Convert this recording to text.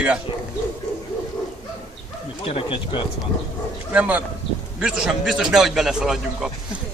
Még kerek egy perc van. Nem, biztos nehogy beleszaladjunk a.